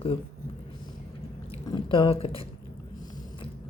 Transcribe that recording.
Так от.